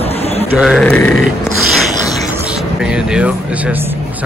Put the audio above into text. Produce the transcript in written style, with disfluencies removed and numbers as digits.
Day. What I'm gonna do is just